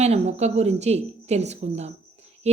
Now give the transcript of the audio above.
మొక్క గురించి తెలుసుకుందాం.